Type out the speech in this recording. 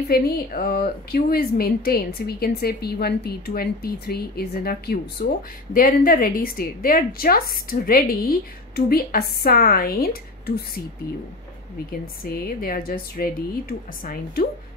If any queue is maintained, so we can say P1, P2 and P3 is in a queue. So they are in the ready state. They are just ready to be assigned to CPU. We can say they are just ready to assign to